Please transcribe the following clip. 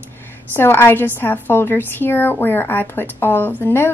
So I just have folders here where I put all of the notes.